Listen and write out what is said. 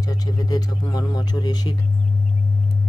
Ceea ce vedeți acum numai ce-au ieșit.